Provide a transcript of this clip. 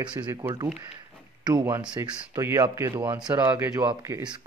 X is equal to 216। तो ये आपके दो आंसर आ गए जो आपके इस।